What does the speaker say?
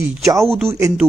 ಯಾವುದು ಎಂದು.